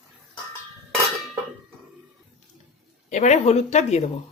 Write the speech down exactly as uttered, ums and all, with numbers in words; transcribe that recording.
এবারে হলুদটা দিয়ে দেবো।